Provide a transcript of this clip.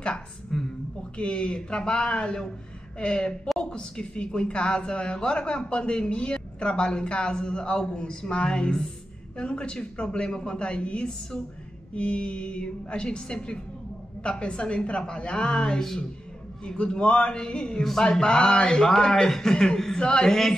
Casa. Porque trabalham, poucos que ficam em casa. Agora com a pandemia, trabalham em casa alguns, mas eu nunca tive problema quanto a isso. E a gente sempre está pensando em trabalhar e good morning, bye bye. Hi, bye. Só Thank.